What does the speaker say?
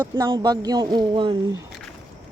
Ng bagyong Uwan.